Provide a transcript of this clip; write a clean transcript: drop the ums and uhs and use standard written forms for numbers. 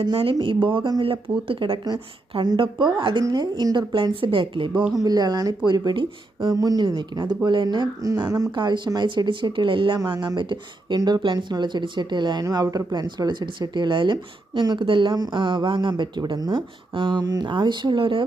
എന്നാലും ഈ ബോഗൻവില്ല പൂത്ത് കിടക്കണ കണ്ടപ്പോൾ അതിന് ഇൻഡോർ പ്ലാന്റ്സ് ബാക്കിലായി. ബോഗൻവില്ലകളാണ് ഇപ്പോൾ ഒരുപടി മുന്നിൽ നിൽക്കുന്നത്. അതുപോലെ തന്നെ നമുക്ക് ആവശ്യമായ ചെടിച്ചട്ടികളെല്ലാം വാങ്ങാൻ പറ്റും. ഇൻഡോർ പ്ലാന്റ്സിനുള്ള ചെടിച്ചട്ടികളായാലും ഔട്ടർ പ്ലാന്റ്സിനുള്ള ചെടിച്ചട്ടികളായാലും നിങ്ങൾക്കിതെല്ലാം വാങ്ങാൻ പറ്റും ഇവിടെ നിന്ന്. ആവശ്യമുള്ളവർ.